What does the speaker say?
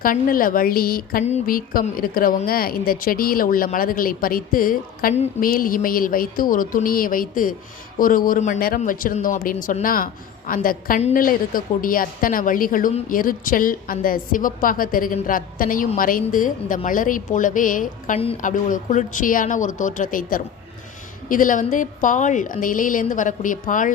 கண்ணில் வலி, கண் வீக்கம் இருக்கிறவங்க இந்த செடியில் உள்ள மலர்களை பறித்து கண் மேல் இமையில் வைத்து ஒரு துணியை வைத்து ஒரு மணி நேரம் வச்சுருந்தோம் அப்படின்னு சொன்னால் அந்த கண்ணில் இருக்கக்கூடிய அத்தனை வலிகளும் எரிச்சல், அந்த சிவப்பாக தெரிகின்ற அத்தனையும் மறைந்து இந்த மலரை போலவே கண் அப்படி ஒரு குளிர்ச்சியான ஒரு தோற்றத்தை தரும். இதில் வந்து பால், அந்த இலையிலேருந்து வரக்கூடிய பால்.